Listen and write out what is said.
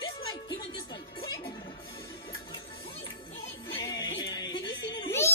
This way! He went this way. Quick! Hey, hey, hey, hey, have you seen an